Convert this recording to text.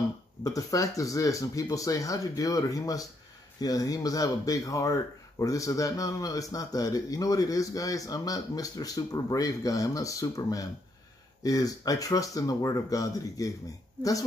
But the fact is this, and people say, how'd you do it? Or he must have a big heart, or this or that. No, no, no, it's not that. You know what it is, guys? I'm not Mr. Super Brave guy. I'm not Superman. Is I trust in the word of God that he gave me. That's